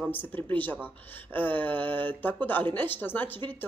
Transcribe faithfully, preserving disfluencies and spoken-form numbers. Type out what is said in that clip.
Vam se približava. E, tako da, ali nešto, znači, vidite.